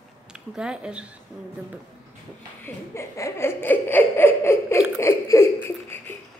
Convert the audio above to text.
That is the.